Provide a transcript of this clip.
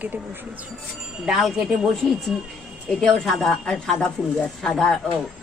কেটে বসিয়েছি। ডাল কেটে বসিয়েছি। এটাও সাদা, সাদা ফুল গাছ, সাদা।